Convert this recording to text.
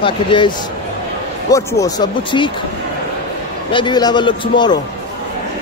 Packages. Virtuosa Boutique. Maybe we'll have a look tomorrow.